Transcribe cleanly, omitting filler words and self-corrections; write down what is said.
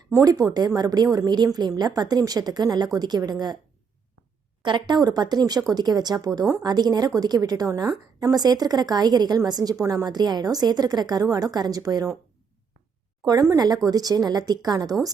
மூடி போட்டு மறுபடியும் ஒரு மீடியம் ஃப்ளேமில் 10 நிமிஷத்துக்கு நல்லா கொதிக்க விடுங்க. கரெக்டாக ஒரு 10 நிமிஷம் கொதிக்க வச்சா போதும். அதிக நேரம் கொதிக்க விட்டுட்டோம்னா நம்ம சேர்த்துருக்கிற காய்கறிகள் மசிஞ்சு போன மாதிரி ஆகிடும். சேர்த்துருக்கிற கருவாடும் கரைஞ்சி போயிடும். குழம்பு நல்லா கொதிச்சு நல்லா திக்கானதும்.